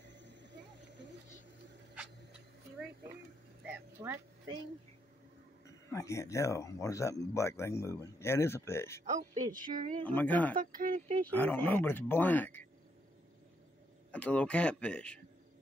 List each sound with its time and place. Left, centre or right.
0.0 s a sound: right
3.6 s a sound: centre
5.7 s speech: centre
9.1 s speech: right
10.0 s speech: centre
10.5 s speech: right
11.2 s speech: centre
14.1 s speech: centre